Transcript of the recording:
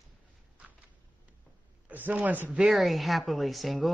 Someone's very happily single.